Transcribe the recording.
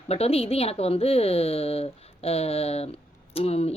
But வந்து இது எனக்கு வந்து.